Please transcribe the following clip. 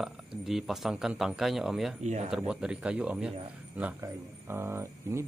Dipasangkan tangkainya Om ya, yang terbuat dari kayu Om ya. Iya, nah, ini.